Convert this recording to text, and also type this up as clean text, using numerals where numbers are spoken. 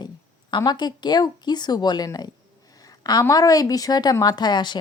আমাকে কেউ কিছু বলে নাই, আমারও এই বিষয়টা মাথায় আসে।